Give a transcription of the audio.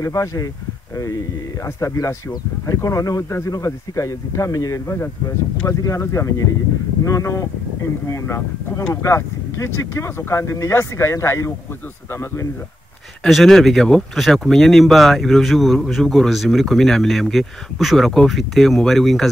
Élevage en stabilisation, ariko noneho na zino nka zisigaye zitamenyereye élevage en stabilisation, kuba ziri hano zihamenyereye, noneho inguna kubura ubwatsi, ngiki kibazo, kandi niyasigaye ntayiriho kuko zose zamazwe n'inzara. Enjeniyeri Bigabo, turashaka kumenya nimba ibiro by'ubworozi muri komine ya Minembwe bushobora kuba bufite umubare w'inka.